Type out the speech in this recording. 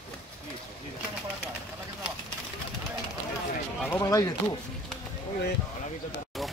Paloma al aire, tú.